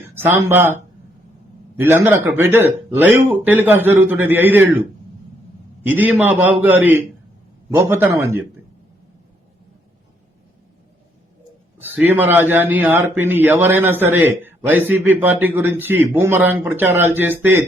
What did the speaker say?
సాంబా వీళ్ళందరూ అక్కడ పెట్టి లైవ్ టెలికాస్ట్ జరుగుతుండేది 5 ఏళ్లు. ఇది మా బాబు గారి గొప్పతనం అని చెప్పి. సీమరాజాని, ఆర్పీని ఎవరైనా సరే వైసీపీ పార్టీ గురించి బూమరాంగ్ ప్రచారాలు చేస్తే